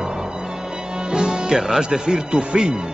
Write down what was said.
Querrás decir tu fin.